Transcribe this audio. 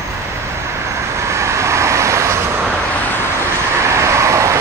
(no speech)